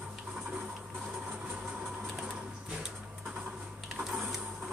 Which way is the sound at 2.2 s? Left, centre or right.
Centre.